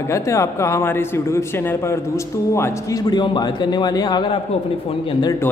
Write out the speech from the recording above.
स्वागत है आपका हमारे इस यूट्यूब चैनल पर। दोस्तों आज की इस वीडियो में बात करने वाले हैं, अगर आपको अपने फ़ोन के अंदर।